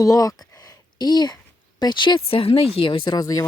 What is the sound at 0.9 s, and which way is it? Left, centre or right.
Speech, left.